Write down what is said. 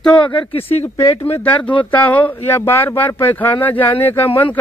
तो अगर किसी के पेट में दर्द होता हो या बार बार पैखाना जाने का मन।